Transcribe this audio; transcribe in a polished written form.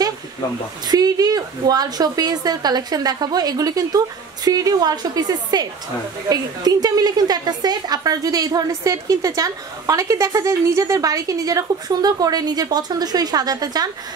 লম্বা। 3D ওয়াল শোপিসের collection দেখাবো। এগুলি কিন্তু 3D ওয়াল শোপিসের সেট, এই তিনটা মিলে কিন্তু একটা সেট। আপনারা যদি এই ধরনের সেট কিনতে চান, অনেকে দেখা যায় নিজেদের বাড়িকে নিজেরা খুব সুন্দর করে নিজের পছন্দসই সাজাতে চান।